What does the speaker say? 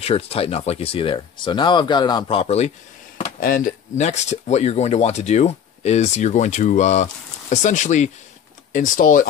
Sure it's tight enough like you see there. So now I've got it on properly. And next, what you're going to want to do is you're going to essentially install it.